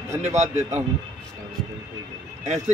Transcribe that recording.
धन्यवाद देता हूं। ऐसे।